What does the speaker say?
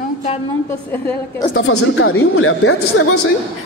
Não tá, não tô sendo ela que Você tá fazendo carinho, mulher? Aperta esse negócio aí.